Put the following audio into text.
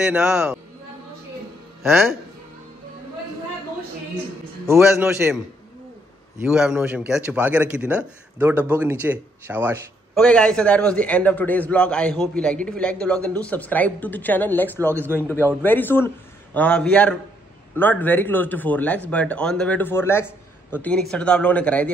ना हैं? Who has no shame? You have no shame. क्या छुपा के रखी थी ना दो डब्बों के नीचे, शाबाश। Okay guys, so that was the end of today's vlog. I hope you liked it. If you liked the vlog, then do subscribe to the channel. Next vlog is going to be out very soon. We are not very close to 4 lakhs, but on the way to 4 lakhs. तो 361 तो आप लोगों ने कराई दी।